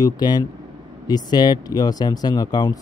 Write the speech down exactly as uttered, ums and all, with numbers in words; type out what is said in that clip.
You can reset your Samsung account.